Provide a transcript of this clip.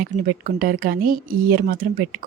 వినాయకుడిని పెట్టుకుంటారు. కానీ ఈ ఇయర్ మాత్రం.